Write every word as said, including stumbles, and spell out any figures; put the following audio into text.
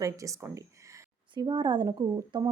చేసుకోండి. శివారాధనకు ఉత్తమ.